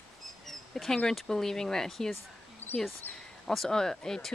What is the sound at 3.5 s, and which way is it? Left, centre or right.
Speech, centre.